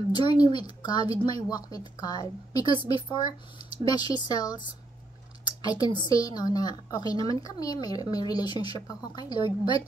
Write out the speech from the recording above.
Journey with God, with my walk with God. Because before Beshi Cells, I can say, no, na okay naman kami, may relationship ako kay Lord. But